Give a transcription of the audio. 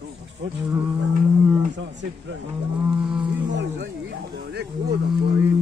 Što ćeš? Sam sebi pravi. Ima li za njih, neko voda koja ima.